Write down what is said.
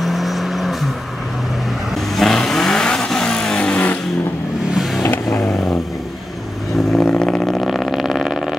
(no speech)